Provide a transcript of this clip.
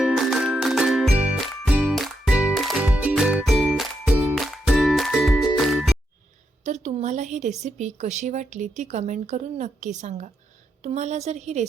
तर तुम्हाला ही रेसिपी कशी वाटली ती कमेंट करून नक्की सांगा. तुम्हाला जर ही